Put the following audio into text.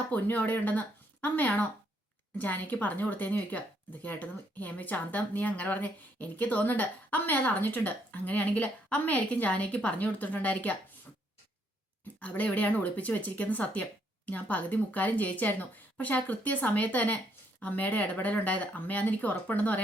പൊന്നു അവിടെ ഉണ്ടെന്ന് അമ്മയാണോ ജാനകിക്ക് പറഞ്ഞു കൊടുത്തേന്ന് ചോദിക്കുക. ഇത് കേട്ടത് ഹേമ ശാന്തം, നീ അങ്ങനെ പറഞ്ഞേ, എനിക്ക് തോന്നുന്നുണ്ട് അമ്മ അത് അറിഞ്ഞിട്ടുണ്ട്. അങ്ങനെയാണെങ്കിൽ അമ്മയായിരിക്കും ജാനകിക്ക് പറഞ്ഞു കൊടുത്തിട്ടുണ്ടായിരിക്കുക. അവളെ എവിടെയാണ് ഒളിപ്പിച്ചു വെച്ചിരിക്കുന്ന സത്യം. ഞാൻ പകുതി മുക്കാലും ജയിച്ചായിരുന്നു. പക്ഷെ ആ കൃത്യസമയത്ത് തന്നെ അമ്മയുടെ ഇടപെടലുണ്ടായത്. അമ്മയാന്ന് എനിക്ക് ഉറപ്പുണ്ടെന്ന് പറയാം.